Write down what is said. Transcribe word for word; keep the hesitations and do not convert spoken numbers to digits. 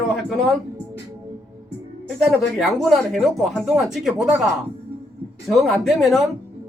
할 거는 일단은 그렇게 양분할을 해놓고 한동안 지켜보다가 정 안 되면은.